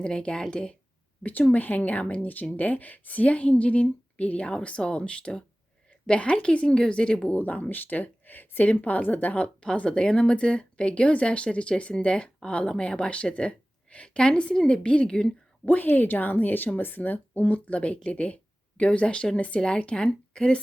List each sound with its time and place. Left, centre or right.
0.0 s speech: left
1.2 s speech: left
7.3 s speech: left
9.6 s speech: left
15.6 s speech: left
19.4 s speech: left